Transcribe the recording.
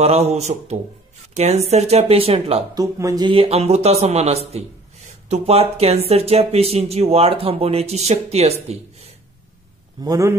बरा होऊ शकतो. कॅन्सरच्या पेशंटला तूप म्हणजे हे अमृतासमान असते. तुपात कॅन्सरच्या पेशींची वाढ थांबवण्याची शक्ती असते. म्हणून.